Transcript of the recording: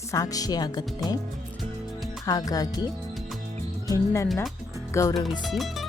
ಸಾಕ್ಷಿಯಾಗತ್ತೆ. ಹಾಗಾಗಿ ಹೆಣ್ಣನ್ನು ಗೌರವಿಸಿ.